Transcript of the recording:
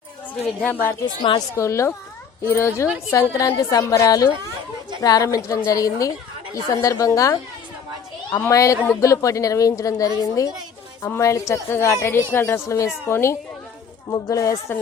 Shri Vidya Bharati smart స్కూల్లో ఈరోజు సంక్రాంతి సంబరాలు ప్రారంభించడం జరిగింది. ఈ సందర్భంగా అమ్మాయిలకు ముగ్గులు పోటీ నిర్వహించడం జరిగింది. అమ్మాయిలు చక్కగా ట్రెడిషనల్ డ్రెస్సులు వేసుకొని ముగ్గులు వేస్తున్నారు.